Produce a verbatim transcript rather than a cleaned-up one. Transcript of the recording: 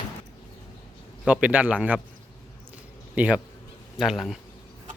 ก็เป็นด้านหลังครับ นี่ครับ ด้านหลัง